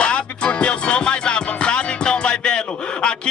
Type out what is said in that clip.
Porque eu sou mais avançado, então vai vendo. Aqui.